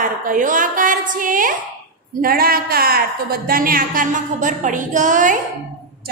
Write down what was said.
કયો આકાર છે? નળાકાર. તો બધાને આકારમાં ખબર પડી ગઈ?